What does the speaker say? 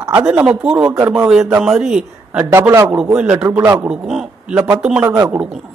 அது நம்ம பூர்வ கர்மாவை ஏற்ற மாதிரி டபுளாக கொடுக்கும், இல்லை ட்ரிபிளாக கொடுக்கும், இல்லை 10 மடங்காக கொடுக்கும்.